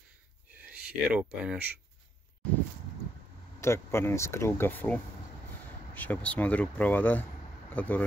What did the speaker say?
Хер его поймешь. Так, парни, скрыл гофру. Сейчас посмотрю провода, которые.